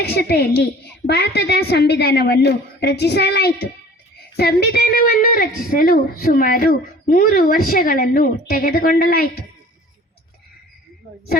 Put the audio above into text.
ಅಧ್ಯಕ್ಷತೆಯಲ್ಲಿ ಭಾರತದ ಸಂವಿಧಾನವನ್ನು ರಚಿಸಲಾಯಿತು. ಸಂವಿಧಾನವನ್ನು ರಚಿಸಲು ಸುಮಾರು 3 ವರ್ಷಗಳನ್ನು ತೆಗೆದುಕೊಳ್ಳಲಾಯಿತು.